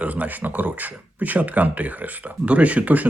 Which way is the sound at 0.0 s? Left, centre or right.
Right.